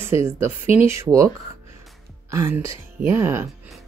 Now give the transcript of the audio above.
This is the finished work, and yeah,